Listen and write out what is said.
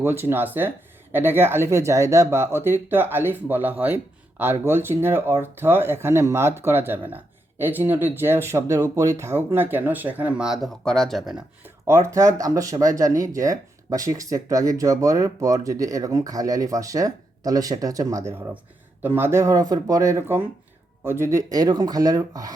গোল চিহ্ন আছে, এটাকে আলিফে জায়দা বা অতিরিক্ত আলিফ বলা হয়। আর গোল চিহ্নের অর্থ এখানে মাদ করা যাবে না। এই চিহ্নটি যে শব্দের উপরেই থাকুক না কেন সেখানে মাদ করা যাবে না। অর্থাৎ আমরা সবাই জানি যে বা শিখছি একটু আগে, জবরের পর যদি এরকম খালি আলিফ আসে তাহলে সেটা হচ্ছে মাদের হরফ। তো মাদের হরফের পরে এরকম ও যদি এরকম খালি আলিফ।